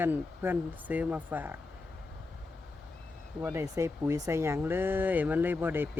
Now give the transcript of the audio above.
อนซื้อมาฝาก บ่ได้ใส่ปุ๋ยใส่หยังเลย มันเลยบ่ได้